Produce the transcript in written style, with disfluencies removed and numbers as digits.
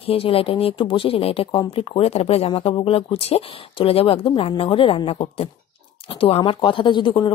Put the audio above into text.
খেয়ে সেলাইটা নিয়ে একটু বসে সেলাইটা কমপ্লিট করে তারপরে জামা কাপড়গুলো গুছিয়ে চলে যাবো একদম রান্নাঘরে রান্না করতে। তো আমার কথাটা যদি কোনো